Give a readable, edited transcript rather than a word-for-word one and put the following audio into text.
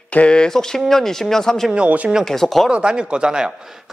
계속 10년, 20년, 30년, 50년 계속 걸어 다닐 거잖아요.